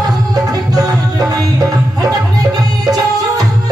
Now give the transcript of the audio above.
अंधकार में, भटकने के जो।